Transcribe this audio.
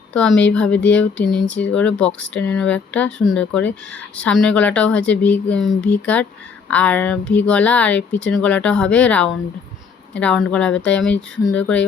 তো আমি এইভাবে দিয়ে 3 ইঞ্চি করে বক্স টেনে নেবো একটা সুন্দর করে। সামনের গলাটাও হয়েছে ভি কাট আর ভি গলা, আর পিছনের গলাটা হবে রাউন্ড রাউন্ড গলা হবে। তাই আমি সুন্দর করে।